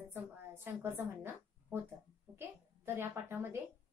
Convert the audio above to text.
शंकरचं म्हणणं होतं. ओके, तर या पाठामध्ये.